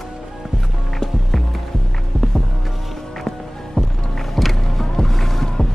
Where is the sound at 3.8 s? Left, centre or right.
Centre.